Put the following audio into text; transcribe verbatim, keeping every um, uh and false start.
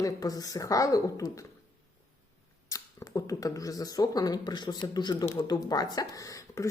Вони позасихали отут. Отут дуже засохло, мені прийшлося дуже довго довбатися. Плюс